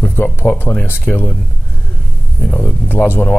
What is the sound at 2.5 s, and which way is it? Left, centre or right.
Speech, left.